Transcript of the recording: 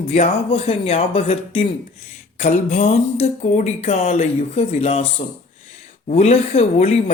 வியாபக ஞாபகத்தின் கல்பாந்த கோடிகால யுக விலாசம். உலக ஒளி.